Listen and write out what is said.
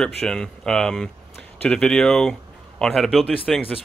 Description to the video on how to build these things. This